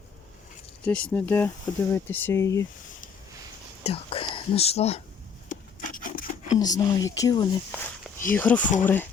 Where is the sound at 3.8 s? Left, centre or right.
Left.